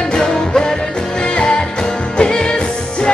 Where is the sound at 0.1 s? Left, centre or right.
Left.